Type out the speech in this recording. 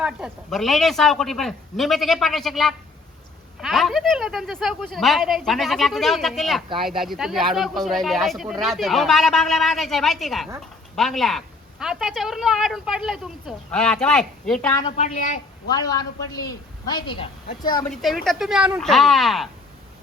वाटत. बरं, लई नाही 6 कोटी, पण निमित्त घे 50 एक लाख. हा, देतील ना त्यांच्या सहकुशीने मग काय द्यायचे ते, असं 50 एक लाख तर द्यावंच थोडी आहे. लागतील ना. काय दाजी, तुम्ही त्यांना सहकुशीने आडून पाहू राहिले, असं कोण काय द्यायचे ते देतील. अहो, राहतं का? मला बांगला बांधायचा आहे, माहिती का? हा? बांगला. हा, त्याच्यावरून आडून पडलंय तुमचं. हा, ते बाय इटा आणून पडली आहे, वाळू आणून पडली, माहिती का? अच्छा, म्हणजे त्या विटा तुम्ही आणून ठेवल्या. हा.